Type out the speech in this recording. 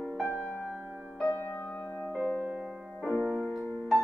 (no speech)